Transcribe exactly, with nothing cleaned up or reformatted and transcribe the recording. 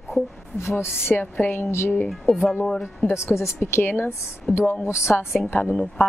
Você aprende o valor das coisas pequenas, do almoçar sentado no